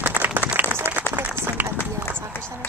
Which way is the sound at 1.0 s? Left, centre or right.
Left.